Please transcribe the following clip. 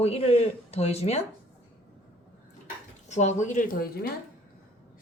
1을 더해주면 9하고 1을 더해주면.